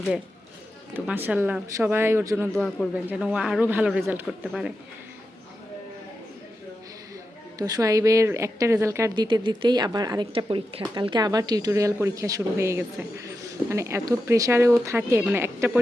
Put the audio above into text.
তো মাশাআল্লাহ, সবাই ওর জন্য দোয়া করবেন যেন ও আরও ভালো রেজাল্ট করতে পারে। তো সোয়াইবের একটা রেজাল্ট কার্ড দিতে দিতেই আবার আরেকটা পরীক্ষা, কালকে আবার টিউটোরিয়াল পরীক্ষা শুরু হয়ে গেছে। মানে এত প্রেশারে ও থাকে, মানে একটা।